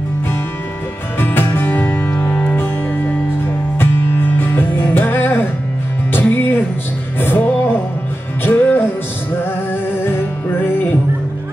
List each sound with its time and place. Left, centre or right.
1.2 s music: left
3.7 s music: left
10.0 s music: left